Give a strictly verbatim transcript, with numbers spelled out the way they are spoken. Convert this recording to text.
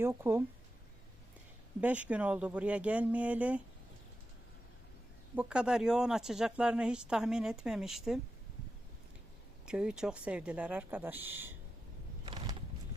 Yokum. Beş gün oldu buraya gelmeyeli. Bu kadar yoğun açacaklarını hiç tahmin etmemiştim. Köyü çok sevdiler arkadaş.